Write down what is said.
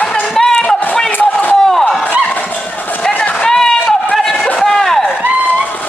In the name of Queen Mother Moore, in the name of Betty Shabazz.